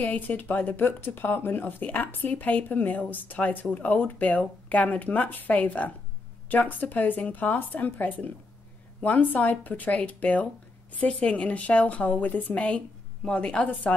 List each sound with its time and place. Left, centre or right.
0.0 s speech: left